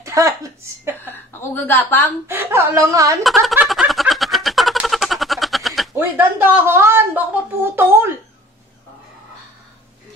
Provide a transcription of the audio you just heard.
Talo siya. Ako gagapang. Alangan. Uy, dandahan! Baka maputol.